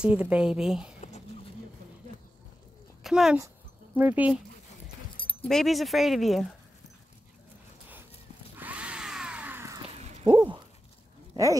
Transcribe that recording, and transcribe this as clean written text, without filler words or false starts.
See the baby. Come on, Rupee. Baby's afraid of you. Ooh, there